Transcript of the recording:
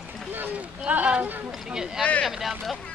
Uh-oh. Did you get Abby coming down, Bill?